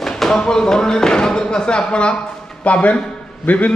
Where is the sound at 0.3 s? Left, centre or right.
Centre.